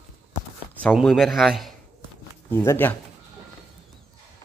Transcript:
60 m2, nhìn rất đẹp.